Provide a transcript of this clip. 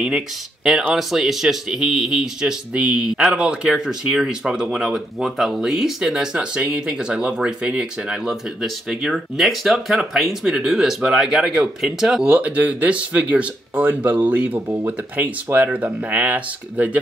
Fénix. And honestly, it's just, he's just the, out of all the characters here, he's probably the one I would want the least, and that's not saying anything because I love Rey Fénix and I love this figure. Next up, kind of pains me to do this, but I gotta go Penta. Look, dude, this figure's unbelievable with the paint splatter, the mask, the